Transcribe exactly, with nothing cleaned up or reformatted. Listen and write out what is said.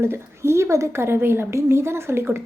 ஈவது கரவேல் அப்படின்னு நீ தானே சொல்லி கொடுத்த.